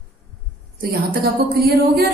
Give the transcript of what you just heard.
तो यहां तक आपको क्लियर हो गया।